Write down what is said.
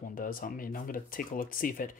One does. I mean, I'm going to take a look to see if it